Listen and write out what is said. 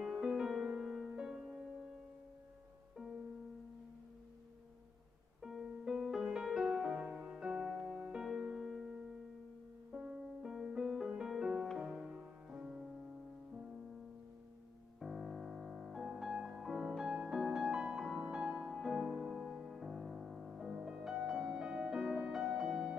(no speech)